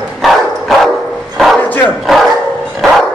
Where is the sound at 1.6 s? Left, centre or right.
Left.